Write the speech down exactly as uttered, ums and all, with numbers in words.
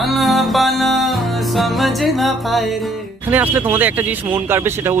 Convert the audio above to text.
এখানে আসলে তোমাদের একটা জিনিস মন কাড়বে, সেটা।